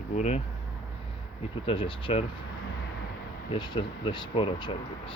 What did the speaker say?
Góry. I tu też jest czerw. Jeszcze dość sporo czerwu jest.